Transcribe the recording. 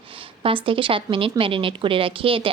5 থেকে 7 minute marinate করে রাখি, এতে।